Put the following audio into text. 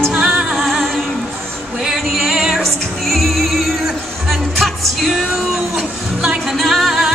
Time where the air is clear and cuts you like a knife.